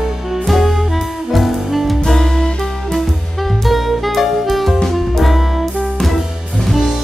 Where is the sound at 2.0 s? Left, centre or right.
Centre.